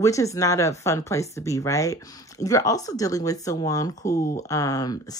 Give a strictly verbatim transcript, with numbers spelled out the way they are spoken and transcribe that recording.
Which is not a fun place to be, right? You're also dealing with someone who um,